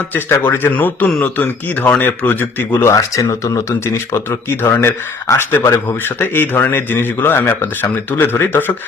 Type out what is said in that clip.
চেষ্টা করি যে নতুন নতুন কি ধরনের প্রযুক্তিগুলো আসছে, নতুন নতুন জিনিসপত্র কি ধরনের আসতে পারে ভবিষ্যতে, এই ধরনের জিনিসগুলো আমি আপনাদের সামনে তুলে ধরি। দর্শক,